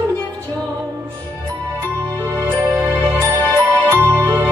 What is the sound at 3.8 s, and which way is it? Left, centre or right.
Music, right.